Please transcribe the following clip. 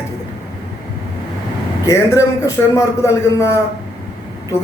ചെയ്തിട്ടുണ്ട്. കേന്ദ്രം കർഷകന്മാർക്ക് നൽകുന്ന തുക.